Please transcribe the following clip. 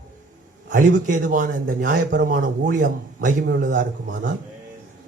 அழிவுக்கு ஏதுவான இந்த நியாயப்பிரமாண ஊழியம் மகிமையுள்ளதா இருக்குமானால்,